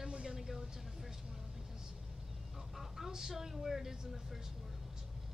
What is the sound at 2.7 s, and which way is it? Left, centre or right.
A woman's voice, centre.